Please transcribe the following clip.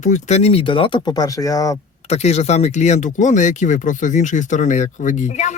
Це не мій додаток, по-перше, я такий же самий клієнт Уклона, як і ви, просто з іншої сторони, як водій. Я